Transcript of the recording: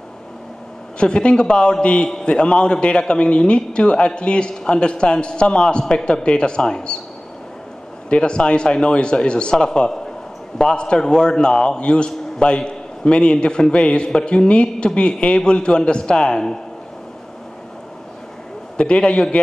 So if you think about the amount of data coming, you need to at least understand some aspect of data science. Data science, I know, is a sort of a bastard word now, used by many in different ways, but you need to be able to understand the data you're getting.